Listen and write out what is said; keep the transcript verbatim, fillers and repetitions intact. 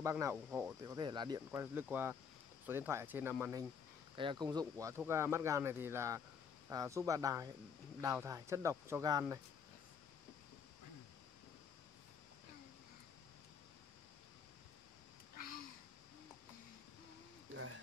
Bác nào ủng hộ thì có thể là điện qua qua số điện thoại ở trên màn hình. Cái công dụng của thuốc mát gan này thì là à, giúp bạn đào, đào thải chất độc cho gan này.